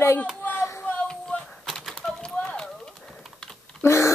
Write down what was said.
Whoa, whoa, whoa, whoa.